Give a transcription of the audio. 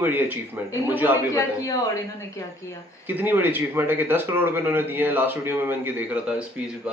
बड़ी अचीवमेंट है, मुझे आप ये बताएं। किया और इन्होंने क्या किया, कितनी बड़ी अचीवमेंट है कि 10 करोड़ रुपए इन्होंने दिए हैं। लास्ट वीडियो में मैं इनकी देख रहा था स्पीच।